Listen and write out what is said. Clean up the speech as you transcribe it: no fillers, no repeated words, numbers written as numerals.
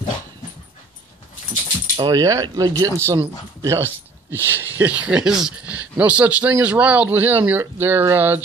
Oh yeah, like getting some. Yeah, no such thing as riled with him. You're there,